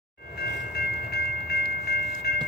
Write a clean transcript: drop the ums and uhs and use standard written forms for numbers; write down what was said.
(no speech)